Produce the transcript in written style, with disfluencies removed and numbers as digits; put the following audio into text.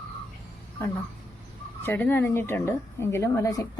കണ്ടോ, ചെടി നനഞ്ഞിട്ടുണ്ട്, എങ്കിലും വല്ല ശക്തി.